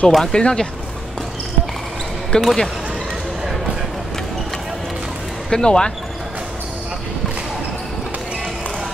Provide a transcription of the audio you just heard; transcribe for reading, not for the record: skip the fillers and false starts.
做完跟上去，跟过去，跟着玩。